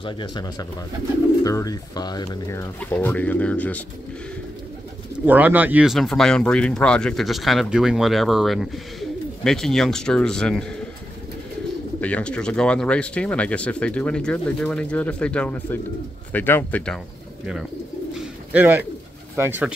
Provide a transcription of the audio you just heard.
I guess I must have about 35 in here, 40, and they're just where I'm not using them for my own breeding project. They're just kind of doing whatever and making youngsters, and the youngsters will go on the race team. And I guess if they do any good, they do any good. If they don't, if they don't, they don't, you know. Anyway, thanks for